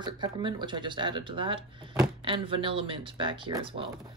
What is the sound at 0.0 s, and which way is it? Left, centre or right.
Speech, centre.